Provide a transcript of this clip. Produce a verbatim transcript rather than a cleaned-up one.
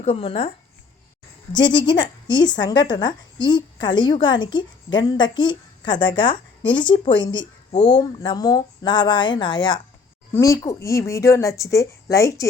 యుగమున జరిగిన ఈ సంఘటన ఈ కలియుగానికి గండకి కథగా నిలిచిపోయింది. ఓం నమో నారాయణాయ. మీకు ఈ వీడియో నచ్చితే లైక్.